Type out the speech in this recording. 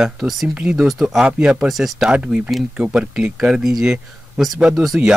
तो सिंपली दोस्तों आप यहाँ पर से स्टार्ट VPN के ऊपर क्लिक कर दीजिए। उसके बाद दोस्तों।